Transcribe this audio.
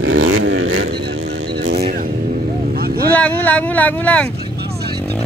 Ulang, ulang, ulang, ulang.